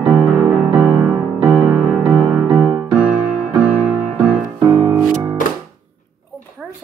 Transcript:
Oh, perfect.